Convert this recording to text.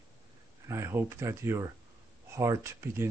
And I hope that your heart begins.